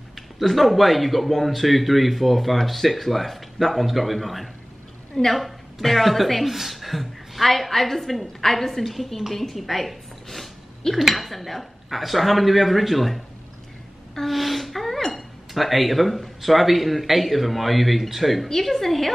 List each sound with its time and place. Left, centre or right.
0.1 s a man's voice: centre
10.8 s a woman's voice: centre
11.1 s a man's voice: centre
14.2 s a sound: centre
15.0 s a man's voice: centre